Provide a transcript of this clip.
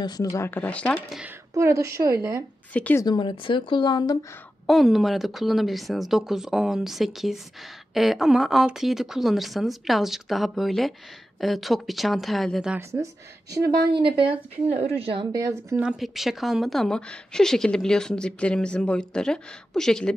Arkadaşlar. Bu arada şöyle 8 numara tığ kullandım. 10 numarada kullanabilirsiniz. 9, 10, 8 ama 6, 7 kullanırsanız birazcık daha böyle tok bir çanta elde edersiniz. Şimdi ben yine beyaz ipimle öreceğim. Beyaz ipimden pek bir şey kalmadı ama şu şekilde biliyorsunuz iplerimizin boyutları. Bu şekilde.